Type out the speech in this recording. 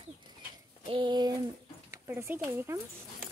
Pero sí, ya llegamos.